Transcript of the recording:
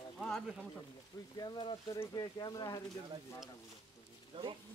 হ্যাঁ, আসবে, সমস্যা নেই। তুই ক্যামেরা তো রেখে ক্যামেরা হারিয়ে।